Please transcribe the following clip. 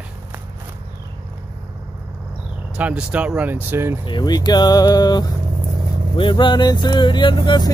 Time to start running soon. Here we go. We're running through the undergrowth.